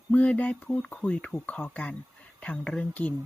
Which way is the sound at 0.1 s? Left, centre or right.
Left.